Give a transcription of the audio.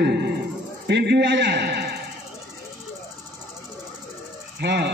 पिंटू आजा। हाँ।